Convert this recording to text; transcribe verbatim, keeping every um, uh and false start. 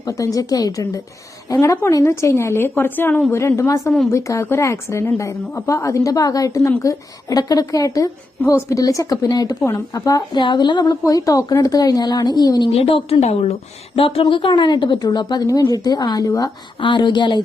മുപ്പത്തഞ്ചൊക്കെ ആയിട്ടുണ്ട്. എങ്ങനെ പോണേന്ന് വെച്ച് കഴിഞ്ഞാൽ, കുറച്ച് നാൾ മുമ്പ്, രണ്ട് മാസം മുമ്പ് ഇക്കാക്ക് ഒരു ആക്സിഡന്റ് ഉണ്ടായിരുന്നു. അപ്പോൾ അതിന്റെ ഭാഗമായിട്ട് നമുക്ക് ഇടയ്ക്കിടയ്ക്കായിട്ട് ഹോസ്പിറ്റലിൽ ചെക്കപ്പിനായിട്ട് പോകണം. അപ്പോൾ രാവിലെ നമ്മൾ പോയി ടോക്കൺ എടുത്തു കഴിഞ്ഞാലാണ് ഈവനിങ്ങിൽ ഡോക്ടർ ഉണ്ടാവുള്ളൂ, ഡോക്ടർ നമുക്ക് കാണാനായിട്ട് പറ്റുള്ളൂ. അപ്പോൾ അതിന് വേണ്ടിയിട്ട് ആലുവ ആരോഗ്യാലയത്തിൽ.